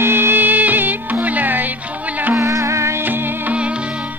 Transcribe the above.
फुलै फुलाए।